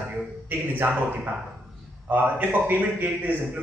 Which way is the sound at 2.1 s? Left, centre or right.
Right.